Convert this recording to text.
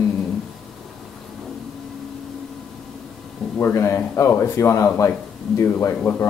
We're gonna, oh, if you wanna like do like look